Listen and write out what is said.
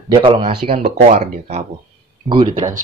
Dia kalau ngasih kan bekoar dia ke aku. Gue udah.